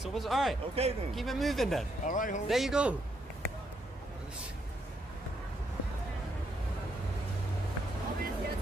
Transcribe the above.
So what's all right? Okay then. Keep it moving then. All right, homie. There you go.